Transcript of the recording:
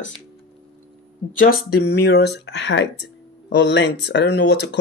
Just the mirror's height or length. I don't know what to call.